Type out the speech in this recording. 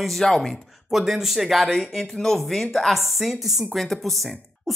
De aumento, podendo chegar aí entre 90% a 150%. O